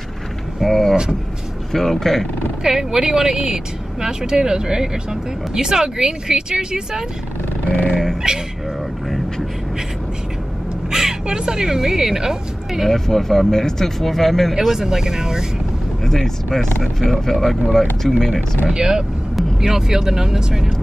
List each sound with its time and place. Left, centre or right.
0.6 s vehicle: centre
1.7 s speech: centre
2.6 s speech: centre
7.9 s dog: centre
10.9 s speech: centre
12.9 s speech: centre
14.7 s speech: centre
16.0 s vehicle: centre
17.1 s speech: centre
18.7 s speech: right